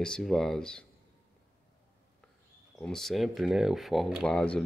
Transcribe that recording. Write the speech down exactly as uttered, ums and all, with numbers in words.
Nesse vaso. Como sempre, né? Eu forro o vaso.